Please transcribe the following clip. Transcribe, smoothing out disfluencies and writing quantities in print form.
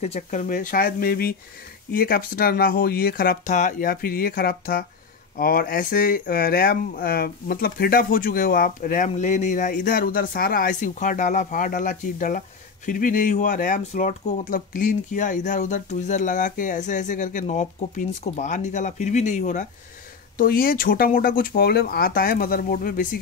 के चक्कर में शायद मे भी ये कैपेसिटर ना हो, ये ख़राब था या फिर ये ख़राब था, और ऐसे रैम मतलब फेडअप हो चुके हो आप, रैम ले नहीं रहा, इधर उधर सारा आईसी उखाड़ डाला, फाड़ डाला, चीट डाला, फिर भी नहीं हुआ। रैम स्लॉट को मतलब क्लीन किया, इधर उधर ट्वीज़र लगा के ऐसे ऐसे करके नॉब को, पिन्स को बाहर निकाला, फिर भी नहीं हो रहा। तो ये छोटा मोटा कुछ प्रॉब्लम आता है मदरबोर्ड में। बेसिकली।